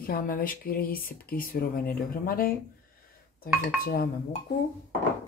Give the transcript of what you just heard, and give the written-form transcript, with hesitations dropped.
Mícháme veškeré sypké suroviny dohromady, takže přidáme můku.